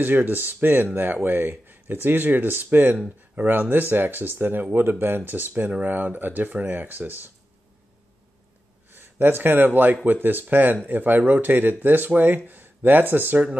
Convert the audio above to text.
Easier to spin that way. It's easier to spin around this axis than it would have been to spin around a different axis. That's kind of like with this pen. If I rotate it this way, that's a certain